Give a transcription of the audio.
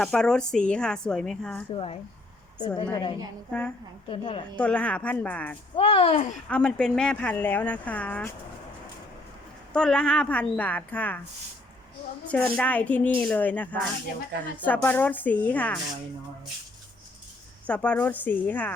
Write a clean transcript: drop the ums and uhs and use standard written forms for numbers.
สับปะรดสีค่ะ สวยไหมคะ สวย สวยไหม ฮะ ต้นเท่าไหร่ ต้นละ5,000 บาท ว้ย เอามันเป็นแม่พันธุ์แล้วนะคะ ต้นละ5,000 บาทค่ะ เชิญได้ที่นี่เลยนะคะ สับปะรดสีค่ะ สับปะรดสีค่ะ